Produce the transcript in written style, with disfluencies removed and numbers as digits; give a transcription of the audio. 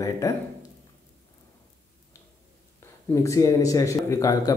ആയിട്ട് മിക്സ് ചെയ്തതിന് ശേഷം ഒരു 1/4 കപ്പ്.